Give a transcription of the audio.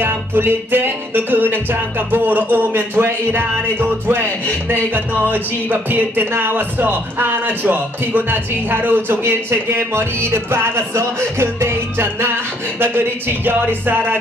안 풀릴 때 너 그냥 잠깐 보러 오면 돼. 일 안 해도 돼. 내가 너의 집 앞일 때 나와서 안아줘. 피곤하지? 하루 종일 책에 머리를 박았어. 근데 있잖아, 나 그리 치열히 살아.